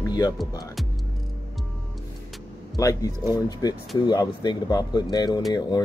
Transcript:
Me up about it. I like these orange bits too. I was thinking about putting that on there, orange.